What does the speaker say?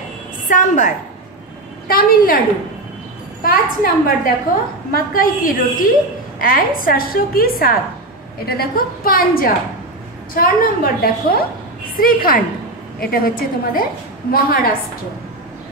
Sambar, Tamil Nadu. 5 number দেখো মাকাই কি রুটি অ্যান্ড সরসোঁ কি শাক, এটা দেখো পাঞ্জাব। 6 নম্বর দেখো শ্রীখণ্ড, এটা হচ্ছে তোমাদের মহারাষ্ট্র।